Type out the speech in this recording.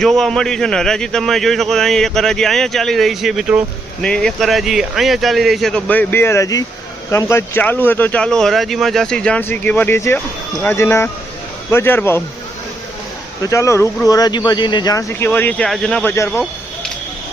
જોવા મળ્યું છે ને હરાજી તમે જોઈ શકો છો, અહીંયા એક હરાજી અહીંયા ચાલી રહી છે મિત્રો, ને એક હરાજી અહીંયા ચાલી રહી છે. તો બે બે હરાજી કામકાજ ચાલુ છે. તો ચાલો હરાજીમાં જાસી જાણસી કેવા રહે છે આજના બજાર ભાવ. તો ચાલો રૂબરૂ હરાજીમાં જઈને જાણસી કેવા રહે છે આજના બજાર ભાવ.